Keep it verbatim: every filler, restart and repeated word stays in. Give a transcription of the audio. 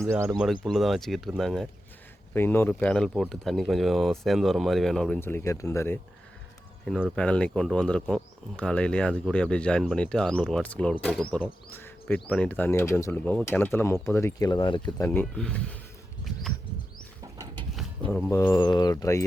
வந்து ஆடு மாடுக்கு புல்லு தான் வச்சுக்கிட்டு இருந்தாங்க. இப்போ இன்னொரு பேனல் போட்டு தண்ணி கொஞ்சம் சேர்ந்து வர மாதிரி வேணும் அப்படின்னு சொல்லி கேட்டிருந்தாரு. இன்னொரு பேனல் இன்றைக்கி கொண்டு வந்திருக்கோம். காலையிலேயே அது கூட அப்படியே ஜாயின் பண்ணிவிட்டு அறநூறு வாட்ஸ்க்கு லோடு கொடுக்க போகிறோம். ஃபிட் பண்ணிவிட்டு தண்ணி அப்படின்னு சொல்லி போவோம். கிணத்துல முப்பது அடி கீழே தான் இருக்குது தண்ணி. ரொம்ப ட்ரை.